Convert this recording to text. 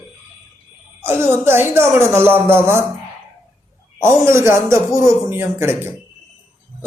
அது வந்து 5ஆம் இடம் நல்லா இருந்தால் தான் அவங்களுக்கு அந்த பூர்வ புண்ணியம் கிடைக்கும்.